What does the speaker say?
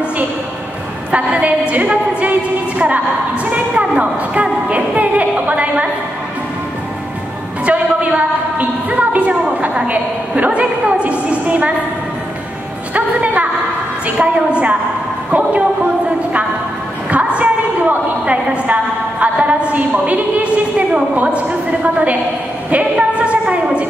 し、昨年10月11日から1年間の期間限定で行います。ちょいモビは3つのビジョンを掲げ、プロジェクトを実施しています。1つ目が自家用車、公共交通機関、カーシェアリングを一体化した新しいモビリティシステムを構築することで低炭素社会を実